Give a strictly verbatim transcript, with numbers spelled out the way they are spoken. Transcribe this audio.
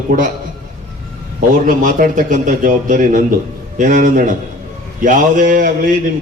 ಕೂಡ ಅವ್ರನ್ನ ಮಾತಾಡ್ತಕ್ಕಂಥ ಜವಾಬ್ದಾರಿ ನಂದು. ಏನಾನಂದಣ್ಣ, ಯಾವುದೇ ಆಗಲಿ ನಿಮ್ಮ.